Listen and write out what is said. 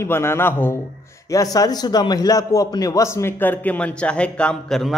बनाना हो या शादीशुदा महिला को अपने वश में करके मनचाहे काम करना।